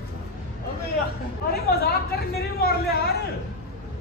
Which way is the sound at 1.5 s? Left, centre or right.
Left.